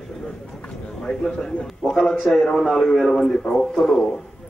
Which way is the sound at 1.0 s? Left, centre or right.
Centre.